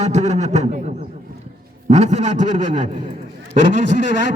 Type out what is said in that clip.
மாற்றுகிற மொத்தம் மனசை மாற்றுகிறதுங்க. ஒரு மனுஷனுடைய.